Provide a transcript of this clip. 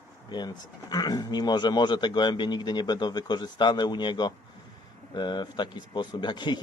Więc mimo, że może te gołębie nigdy nie będą wykorzystane u niego w taki sposób, jaki